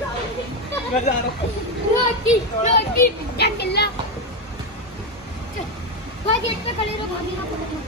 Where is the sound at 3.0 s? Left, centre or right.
Left.